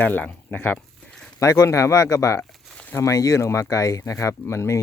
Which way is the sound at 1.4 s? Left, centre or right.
Left.